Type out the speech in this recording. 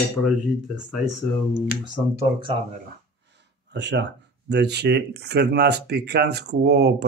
Prăjite. Stai să întorc camera. Așa. Deci cârnați picanți cu ouă.